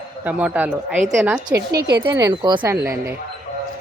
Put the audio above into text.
టమోటాలు. అయితేనా చట్నీకి అయితే నేను కోసానులేండి.